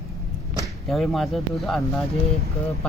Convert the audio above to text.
त्यावेळी माझं दूध अंदाजे एक.